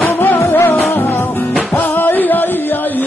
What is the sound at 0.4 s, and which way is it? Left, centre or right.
Music, left.